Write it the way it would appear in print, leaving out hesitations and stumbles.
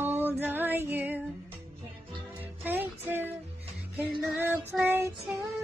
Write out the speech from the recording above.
Old are you? Can I play too? Can I play too?